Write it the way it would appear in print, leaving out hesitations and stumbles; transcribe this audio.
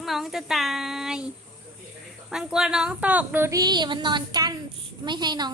น้องจะตาย มันกลัวน้องตกดูดิ มันนอนกั้นไม่ให้น้อง